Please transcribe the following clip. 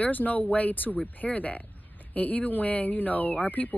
There's no way to repair that. And even when, you know, our people